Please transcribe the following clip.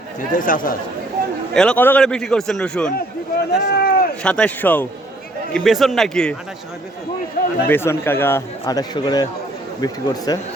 এগুলো কত করে বিক্রি করছেন রসুন? 2700। কি বেসন নাকি? বেসন কাকা 2800 করে বিক্রি করছে।